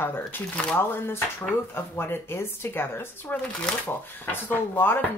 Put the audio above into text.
Other, to dwell in this truth of what it is together. This is really beautiful. So there's a lot of